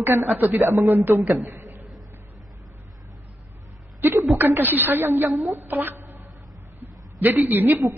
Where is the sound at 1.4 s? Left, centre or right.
Right.